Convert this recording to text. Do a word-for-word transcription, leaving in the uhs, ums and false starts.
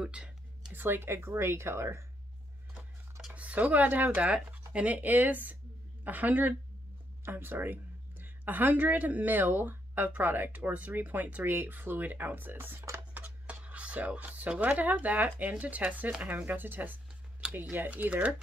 It's like a gray color. So glad to have that. And it is a hundred, I'm sorry, a hundred mil of product, or three point three eight fluid ounces. So, so glad to have that and to test it. I haven't got to test it yet either.